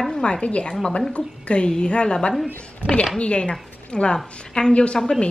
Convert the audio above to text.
Mà cái dạng mà bánh cookie hay là bánh cái dạng như vậy nè, là ăn vô xong cái miệng.